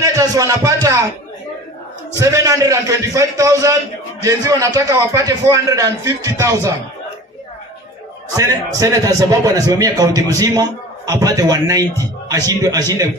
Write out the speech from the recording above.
Senators wanapata 725,000, Gen Z wanataka wapate 450,000. Senator sababu anasimamia kaunti mzima apate 190, ashinde.